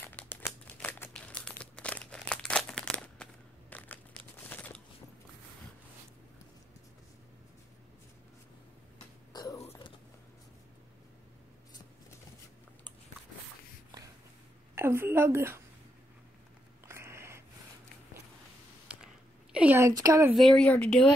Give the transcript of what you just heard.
Code. A vlog. Yeah, it's kind of very hard to do it.